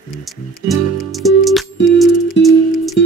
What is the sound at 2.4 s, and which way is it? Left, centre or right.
Music, left.